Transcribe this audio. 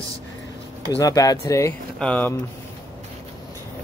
It was not bad today.